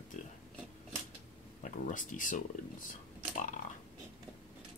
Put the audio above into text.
Like rusty swords. Wow.